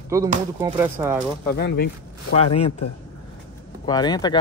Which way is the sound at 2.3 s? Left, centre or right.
Centre.